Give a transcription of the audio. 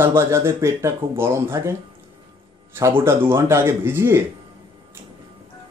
বা যাদের পেটটা খুব গরম থাকে, সাবুটা 2 ঘন্টা আগে ভিজিয়ে।